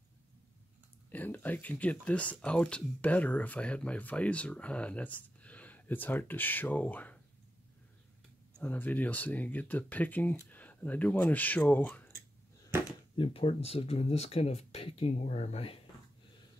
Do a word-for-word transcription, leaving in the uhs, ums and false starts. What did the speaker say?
And I can get this out better if I had my visor on. That's, it's hard to show on a video, so you can get the picking. And I do want to show the importance of doing this kind of picking. Where am I?